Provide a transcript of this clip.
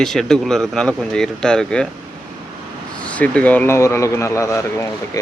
ஷெட்டுக்குள்ளே இருக்கிறதுனால கொஞ்சம் இருட்டாக இருக்குது. சீட்டு கவர்லாம் ஓரளவுக்கு நல்லா தான் இருக்குது உங்களுக்கு.